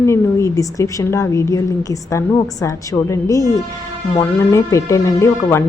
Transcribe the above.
నేను ఈ డిస్క్రిప్షన్లో ఆ వీడియో లింక్ ఇస్తాను, ఒకసారి చూడండి. మొన్ననే పెట్టానండి, ఒక 1